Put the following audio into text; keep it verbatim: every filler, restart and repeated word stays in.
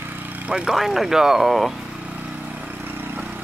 We're going to go.